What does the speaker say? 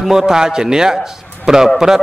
មោះថាជាអ្នកប្រព្រឹត្ត។